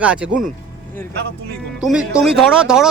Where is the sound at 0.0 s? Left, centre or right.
Centre.